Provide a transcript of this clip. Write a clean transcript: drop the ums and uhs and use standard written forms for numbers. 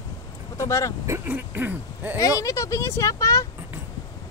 Foto bareng. Ini topinya siapa?